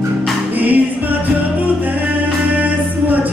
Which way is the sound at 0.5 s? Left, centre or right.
Right.